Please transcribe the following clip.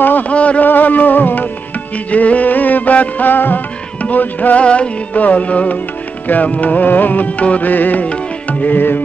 হারানোর কি যে ব্যথা বোঝাই বলো কেমন করে। এ।